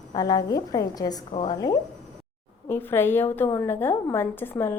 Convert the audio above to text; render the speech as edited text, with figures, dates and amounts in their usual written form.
అలాగే ఫ్రై చేసుకోవాలి. ఈ ఫ్రై అవుతూ ఉండగా మంచి స్మెల్.